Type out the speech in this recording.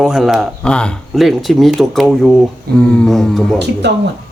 หั่นล่ะ เลขที่มีตัวเก่าอยู่ ก็บอก คลิปต่องวด